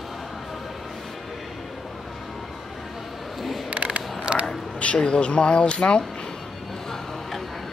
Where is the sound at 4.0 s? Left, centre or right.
Right.